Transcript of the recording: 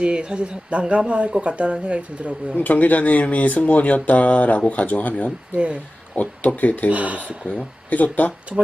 사실 난감할 것 같다는 생각이 들더라고요. 그럼 정 기자님이 승무원이었다라고 가정하면 네. 어떻게 대응하셨을 거예요? 해줬다? 정말.